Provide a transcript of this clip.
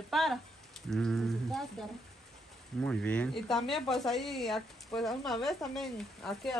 Prepara. Su cáscara. Muy bien. Y también pues ahí, pues una vez también aquí.